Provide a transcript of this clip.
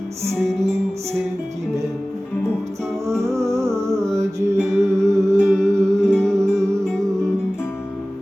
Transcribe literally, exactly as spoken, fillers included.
Senin sevgine muhtacım.